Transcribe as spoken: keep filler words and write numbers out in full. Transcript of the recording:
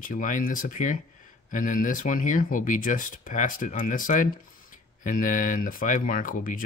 You line this up here, and then this one here will be just past it on this side, and then the five mark will be